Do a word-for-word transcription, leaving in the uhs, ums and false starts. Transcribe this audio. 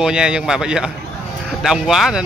Mua nha, nhưng mà bây giờ đông quá nên.